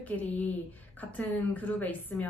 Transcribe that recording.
끼리 같은 그룹에 있으면.